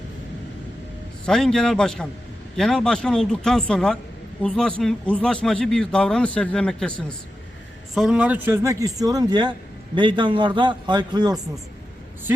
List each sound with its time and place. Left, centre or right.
1.2 s a man's voice: centre
7.9 s a man's voice: centre